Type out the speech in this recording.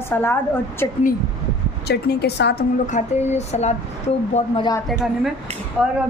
सलाद और चटनी के साथ हम लोग खाते हैं ये सलाद, तो बहुत मज़ा आता है खाने में। और।